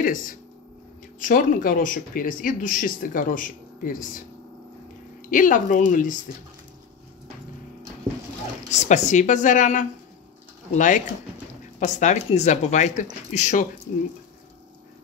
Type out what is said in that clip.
Перец, черный горошек перец и душистый горошек перец. И лавровый листы. Спасибо заранее. Лайк поставить не забывайте. Еще.